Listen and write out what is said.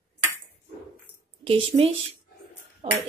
किशमिश और।